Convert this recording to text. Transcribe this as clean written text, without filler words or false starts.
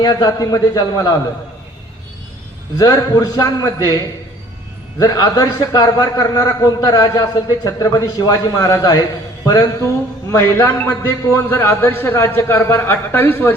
या जातीमध्ये जन्माला आलो. जर पुरुषांमध्ये जर आदर्श कारभार करणारा कोणता राजा असेल, ते छत्रपती शिवाजी महाराज आहेत. परंतु महिलांमध्ये कोण जर आदर्श राज्य कारभार 28 वर्ष.